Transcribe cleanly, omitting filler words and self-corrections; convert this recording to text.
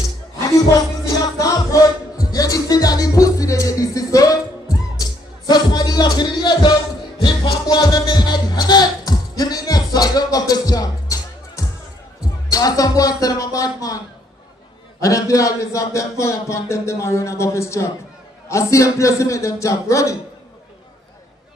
And the first see a start run. You this is the pussy, then you this is son. So somebody have to lay down. If a boy make me head heavy, give me next one, don't go for strap. Cause some boys tell them a bad man. And if they always have them fire upon them, them a run and go for strap. I see them place to make them jump running.